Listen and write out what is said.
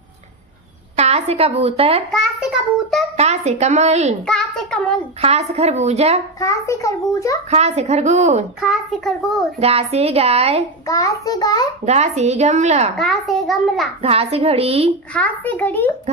का से कबूतर। का से कबूतर। का से कमल। का से कमल। खा से खरबूजा। खा से खरबूजा। खा से खरगोश। खा से खरगोश। गा से गाय। गा से गाय। घा से गमला। घा से गमला। घा से घड़ी। घा से घड़ी।